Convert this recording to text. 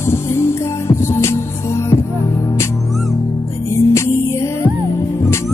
And got so far, but in the end.